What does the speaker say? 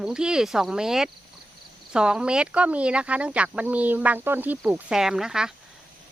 งที่2 เมตร 2 เมตรก็มีนะคะ เนื่องจากมันมีบางต้นที่ปลูกแซมนะคะ